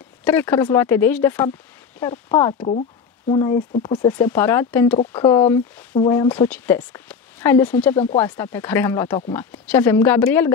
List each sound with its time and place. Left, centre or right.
0.2 s speech: centre
4.1 s speech: centre
4.9 s speech: left